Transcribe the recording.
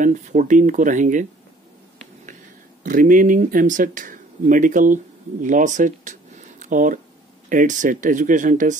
14 को रहेंगे। Remaining EAMCET, medical, LAWCET और EdCET education test.